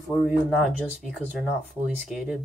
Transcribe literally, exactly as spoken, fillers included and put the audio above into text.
For real, not just because they're not fully skated.